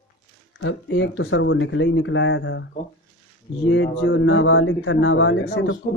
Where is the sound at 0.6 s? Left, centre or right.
Left.